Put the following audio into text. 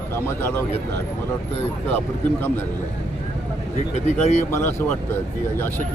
कामाचा आढावा घेतला तर मला वाटतं इतकं अप्रतिम काम झालेलं आहे, जे कधी काळी मला असं वाटतं की अशक्य.